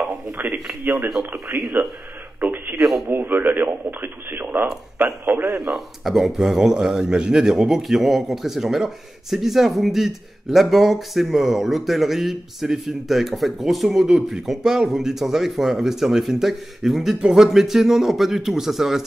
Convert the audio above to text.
Rencontrer les clients des entreprises. Donc si les robots veulent aller rencontrer tous ces gens-là, pas de problème. Ah ben on peut imaginer des robots qui iront rencontrer ces gens. Mais alors, c'est bizarre, vous me dites, la banque, c'est mort, l'hôtellerie, c'est les fintechs. En fait, grosso modo, depuis qu'on parle, vous me dites sans arrêt qu'il faut investir dans les fintechs, et vous me dites pour votre métier, non, non, pas du tout, ça va rester.